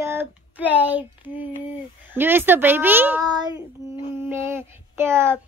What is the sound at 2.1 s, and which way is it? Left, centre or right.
Speech, centre.